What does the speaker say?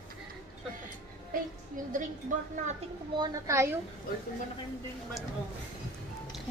Ay, yung drink bar natin, kumuha na tayo. Uy, kumuha na kayo ng drink bar, oh.